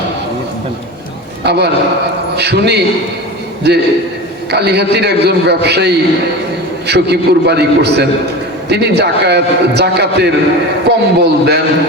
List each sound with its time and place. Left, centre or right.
1.5 s a man's voice: right